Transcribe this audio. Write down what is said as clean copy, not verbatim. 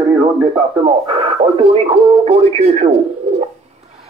Les autres départements. Retour micro pour le QSO.